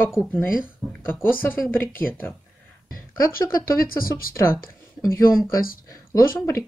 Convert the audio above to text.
Покупных кокосовых брикетов. Как же готовится субстрат? В емкость ложим.